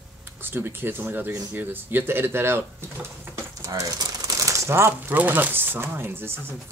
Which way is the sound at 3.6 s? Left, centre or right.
Right.